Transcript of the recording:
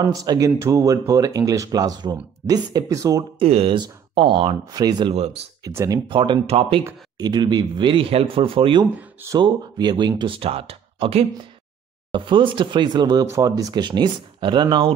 Once again to WordPower English Classroom. This episode is on phrasal verbs. It's an important topic. It will be very helpful for you. So we are going to start. Okay. The first phrasal verb for discussion is run out.